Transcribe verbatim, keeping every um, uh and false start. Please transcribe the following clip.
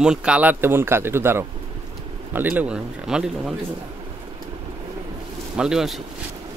যেমন কালার তেমন কাজ। একটু দাঁড়াও, মাল্টি লাগবো না, মাল্টি লো, মাল্টি লো, মাল্টি মাসি।